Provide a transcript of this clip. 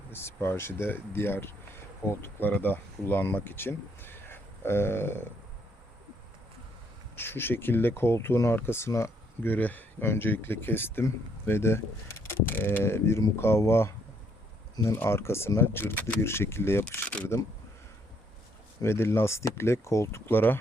Siparişi de diğer koltuklara da kullanmak için. Şu şekilde koltuğun arkasına göre öncelikle kestim ve de bir mukavvanın arkasına cırtlı bir şekilde yapıştırdım. Ve de lastikle koltuklara.